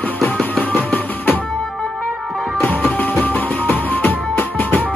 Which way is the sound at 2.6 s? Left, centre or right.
Left.